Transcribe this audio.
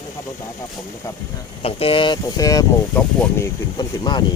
นะครับหลวงตาครับผมนะครับตั้งแต่หม่องจอมปลวกนี่ขึ้นเพิ่นขึ้นมานี่